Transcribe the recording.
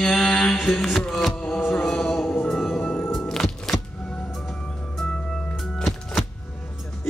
In control.